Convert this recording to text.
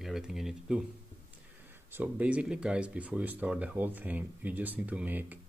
Everything you need to do. So basically guys, before you start the whole thing, you just need to make